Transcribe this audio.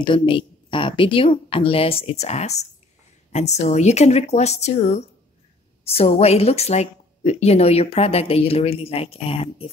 Don't make a video unless it's asked. And so you can request too. So what it looks like, you know, your product that you really like, and if